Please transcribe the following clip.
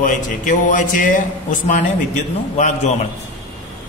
હોય છે. કેવું હોય છે? ઉષ્મા અને વિદ્યુતનું વાહક જોવા મળે.